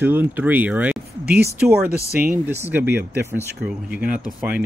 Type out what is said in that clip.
2 and 3, all right? These two are the same. This is gonna be a different screw. You're gonna have to find